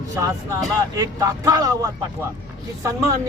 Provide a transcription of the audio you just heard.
शासनाला एक तात्काळ अहवाल पाठवा की सन्मान.